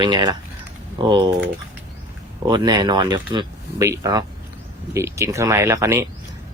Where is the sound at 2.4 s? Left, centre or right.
Centre.